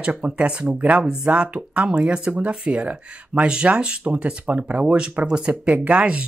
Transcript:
Acontece no grau exato amanhã, segunda-feira. Mas já estou antecipando para hoje para você pegar as